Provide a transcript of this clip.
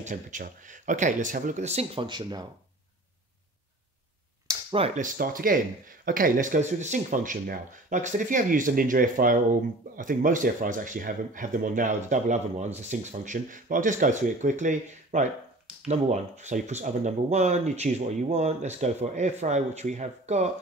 Temperature. Okay, let's have a look at the sync function now. Right, let's start again. Okay, let's go through the sync function now. Like I said, if you have used a Ninja Airfryer, or I think most air fryers actually have them on now, the double oven ones, the sync function, but I'll just go through it quickly. Right, number one. So you push oven number one, you choose what you want. Let's go for air fryer, which we have got.